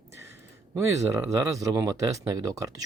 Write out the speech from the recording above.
Ну і зараз зробимо тест на відеокарточку.